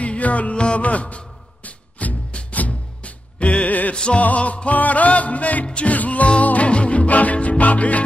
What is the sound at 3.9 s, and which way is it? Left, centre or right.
Music, left.